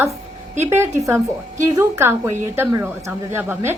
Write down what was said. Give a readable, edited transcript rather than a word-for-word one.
People Defense Force ပြည်သူ့ကာကွယ်ရေးတပ်မတော်အကြောင်းပြောပြပါမယ်။